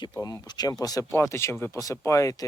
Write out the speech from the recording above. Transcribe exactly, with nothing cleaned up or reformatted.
Типу, м- чим посипати, чим ви посипаєте.